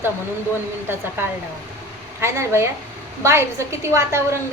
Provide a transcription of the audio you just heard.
म्हणून 2 मिनिटाचा काढला होता. हाय ना भैया? बाहेरचं किती वातावरण.